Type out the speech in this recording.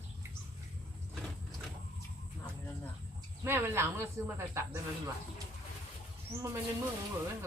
น้ำไม่นั่นน่ะ แม่มันหลังมันซื้อมาแต่ตับได้ไหมพี่วะ มันไม่ในเมืองเหรอ